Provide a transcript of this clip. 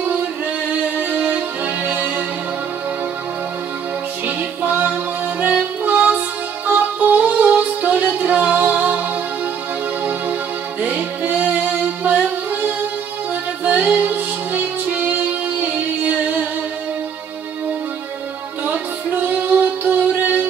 Durere. Și v-am rămas apostol drag, de pe pământ în veșnicie. Tot fluture.